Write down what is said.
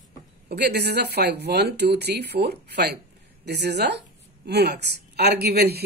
Okay, this is a 5, 1, 2, 3, 4, 5. This is a marks are given here.